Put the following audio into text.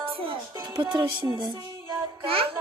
Kapatır o şimdi. Ha?